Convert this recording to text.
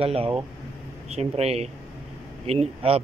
Galaw, siyempre.